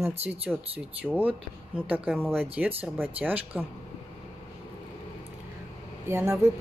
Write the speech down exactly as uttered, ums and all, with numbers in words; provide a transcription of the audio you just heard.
Она цветет, цветет. Ну, такая молодец, работяжка. И она выпустила.